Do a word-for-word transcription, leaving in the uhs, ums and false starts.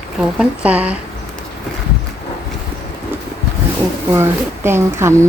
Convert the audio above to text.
เขาพรรษา โอปัวแต่งขัน